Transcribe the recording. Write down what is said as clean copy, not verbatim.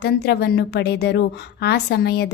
ಸ್ವಾತಂತ್ರ್ಯವನ್ನು ಪಡೆದರು. ಆ ಸಮಯದಲ್ಲಿ.